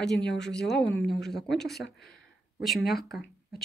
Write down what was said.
Один я уже взяла, он у меня уже закончился. Очень мягко.